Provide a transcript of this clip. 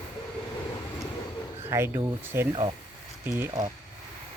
ใครดูเซนส์ออกตีออก